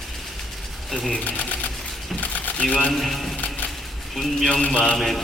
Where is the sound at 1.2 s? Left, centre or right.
Left.